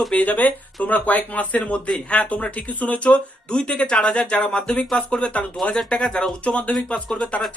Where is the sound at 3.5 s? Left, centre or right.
Left.